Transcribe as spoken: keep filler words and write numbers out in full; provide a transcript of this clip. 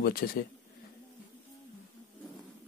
अच्छे से।